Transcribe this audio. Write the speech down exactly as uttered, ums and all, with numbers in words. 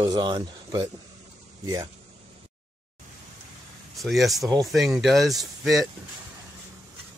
On, but yeah. So yes, the whole thing does fit.